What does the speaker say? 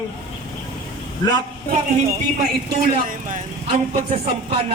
Lakpang hindi maitulak ang pagsasampa.